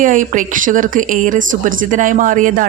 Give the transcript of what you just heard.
പ്രേക്ഷകർക്ക് ഏറെ സുപരിചിതനായി മാറിയതാണ്.